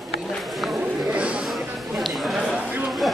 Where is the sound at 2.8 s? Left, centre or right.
Centre.